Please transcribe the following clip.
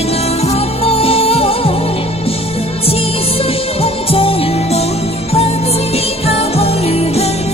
那方，此生空中路，不知他去向。